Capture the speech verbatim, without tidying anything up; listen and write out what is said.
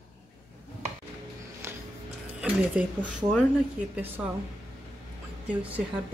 Eu levei pro forno aqui, pessoal. Deu esfirrar.